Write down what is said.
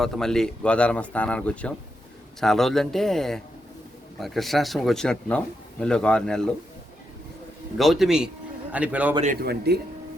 తర్వాత మళ్ళీ గోదావరమ్మ స్థానానికి వచ్చాం. చాలా రోజులంటే కృష్ణాష్టమికి వచ్చినట్టున్నాం, మళ్ళీ ఒక 6 నెలలు. గౌతమి అని పిలువబడేటువంటి